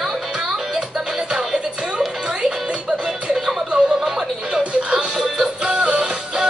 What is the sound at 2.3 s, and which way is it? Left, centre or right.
Music, right.